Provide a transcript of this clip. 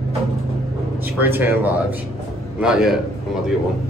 Spray tan vibes. Not yet. I'm about to get one.